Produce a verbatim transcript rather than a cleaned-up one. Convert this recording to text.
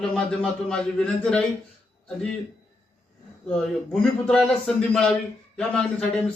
माध्यमातून माझी विनंती राहील आणि अ, भूमिपुत्राला संधी मिळावी या मागणीसाठी आम्ही.